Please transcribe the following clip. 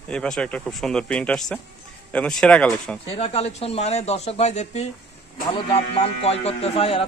এই পাশে একটা খুব সুন্দর প্রিন্ট আসছে, একদম সেরা কালেকশন। সেরা কালেকশন মানে দর্শক ভাই দেখতি ভালো জাত মান ক্রয় করতে চায় এরা।